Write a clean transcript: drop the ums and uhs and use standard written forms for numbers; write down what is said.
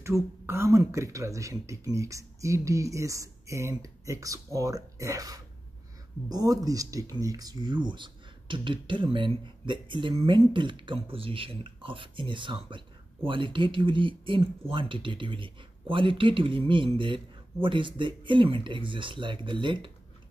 Two common characterization techniques, EDS and XRF. Both these techniques use to determine the elemental composition of any sample, qualitatively and quantitatively. Qualitatively mean that what is the element exists, like the lead,